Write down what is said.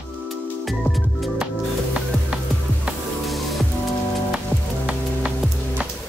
(no speech)